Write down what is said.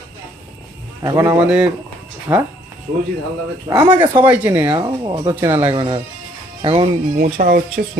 এখন আমাদের, হ্যাঁ, আমাকে সবাই চেনে, অত চেনা লাগবে না। এখন মোছা হচ্ছে।